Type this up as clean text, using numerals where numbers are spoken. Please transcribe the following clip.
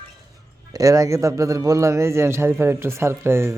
এর আগে তো আপনাদের বললাম এই যে শারিফার একটু সারপ্রাইজ।